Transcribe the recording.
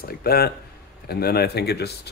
Like that. And then I think it just